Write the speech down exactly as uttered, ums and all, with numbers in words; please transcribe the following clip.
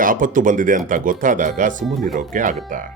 ಆಪತ್ತು ಬಂದಿದೆ ಅಂತ ಗೊತ್ತಾದಾಗ ಸುಮ್ಮನಿರೋಕೆ ಆಗುತ್ತಾ?